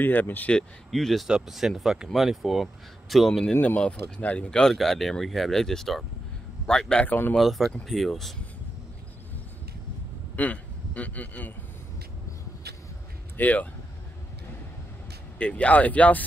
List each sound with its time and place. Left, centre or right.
0.0 s speech: left
0.5 s speech: centre
1.2 s speech: centre
3.6 s a man's voice: centre
7.1 s speech: left
7.3 s speech: centre
10.3 s a man's voice: left
13.4 s speech: left
15.3 s speech: centre